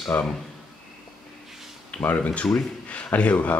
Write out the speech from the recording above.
Mario Venturi. And here we have